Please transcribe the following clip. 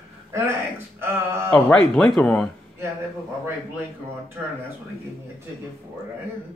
And I asked, A right blinker on. Yeah, they put my right blinker on turn. That's what they gave me a ticket for. And I didn't.